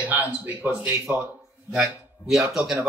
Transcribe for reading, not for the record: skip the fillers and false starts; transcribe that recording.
Hands because they thought that we are talking about.